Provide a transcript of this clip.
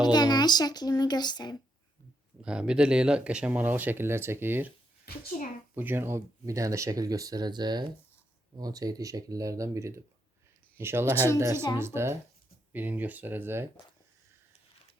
Bir dənə şəklimi göstərim. Hə, bir də Leyla qəşəng maraqlı şəkillər çəkir. İki dənə. Bu gün o bir dənə də şəkil göstərəcək. Onun çəkdiyi şəkillərdən biridir bu. İnşallah hər İkinci də dərsimizdə birini göstərəcək.